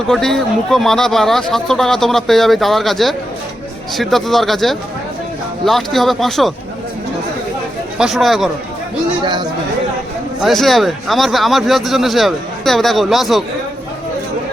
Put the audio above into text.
কোটি মুখো মাদা পাড়া 700 টাকা তোমরা পেয়ে যাবে দাদার কাছে, সিদ্ধার্থ দাদার কাছে। লাস্ট কি হবে? 500? 500 টাকা করো, আর এসে যাবে। আমার ভিউয়ারদের জন্য এসে যাবে। দেখো, লস হোক।